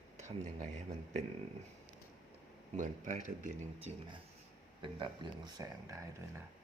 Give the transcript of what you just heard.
ทำยังไงให้มันเป็น เหมือนป้ายทะเบียนจริงๆนะ เป็นแบบเรืองแสงได้ด้วยนะ